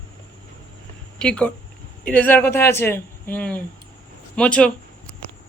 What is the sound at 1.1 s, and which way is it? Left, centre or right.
Speech, centre.